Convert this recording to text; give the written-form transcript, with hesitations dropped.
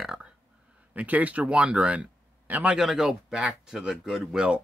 In case you're wondering, am I going to go back to the Goodwill?